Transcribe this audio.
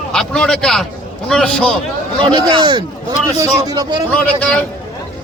15 টাকা, 1500, 15 টাকা, 1500, 15 টাকা।